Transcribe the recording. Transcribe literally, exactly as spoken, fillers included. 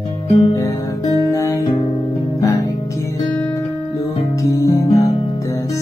Every night I keep looking up the